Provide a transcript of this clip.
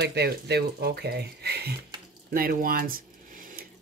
Like they okay. Knight of Wands.